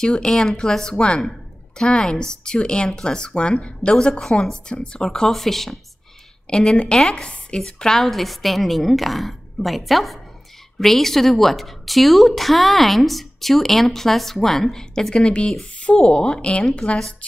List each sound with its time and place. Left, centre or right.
0.0 s a woman's voice: centre
6.5 s a woman's voice: centre
15.8 s speech: left